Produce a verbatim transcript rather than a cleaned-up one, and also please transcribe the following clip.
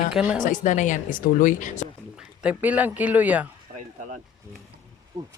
Sa isda na yan is tuloy. So, Tagpilang kilo ya?